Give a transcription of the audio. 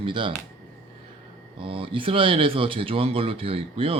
이스라엘에서 제조한 걸로 되어 있고요.